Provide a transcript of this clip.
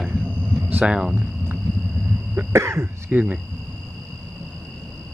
Sound. Excuse me.